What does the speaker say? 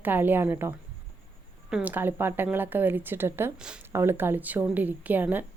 കളിയാണ് കേട്ടോ. കളിപ്പാട്ടങ്ങളൊക്കെ വലിച്ചിട്ടിട്ട് അവൾ കളിച്ചുകൊണ്ടിരിക്കുകയാണ്.